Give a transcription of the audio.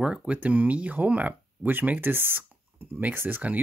Work with the MiHome app, which makes this kind of